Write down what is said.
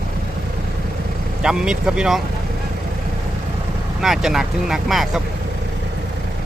จำมิดครับพี่น้อง น่าจะหนักถึงหนักมากครับ